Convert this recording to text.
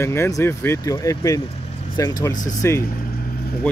Ngenza ivideo ekubeni sengitholisisile.